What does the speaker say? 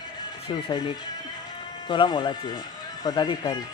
शिवसैनिक, तोलामोलाचे पदाधिकारी.